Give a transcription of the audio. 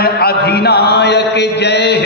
अधिनायक जय।